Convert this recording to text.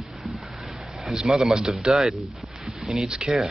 His mother must have died. He needs care.